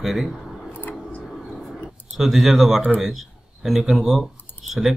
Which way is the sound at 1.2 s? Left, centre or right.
Centre.